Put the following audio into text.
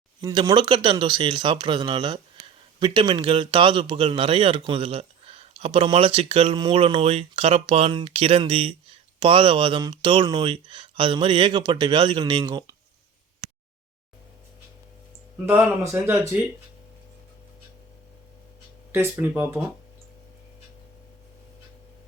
இந்த முடக்கத்தான் தோசையில் சாப்பிட்றதுனால விட்டமின்கள், தாதுப்புகள் நிறையா இருக்கும் இதில். அப்புறம் மலச்சிக்கல், மூல நோய், கரப்பான், கிரந்தி, பாதவாதம், தோல் நோய், அது மாதிரி ஏகப்பட்ட வியாதிகள் நீங்கும். இந்தா நம்ம செஞ்சாச்சு. டேஸ்ட் பண்ணி பார்ப்போம்.